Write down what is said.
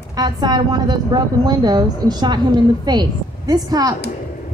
Outside of one of those broken windows and shot him in the face. This cop.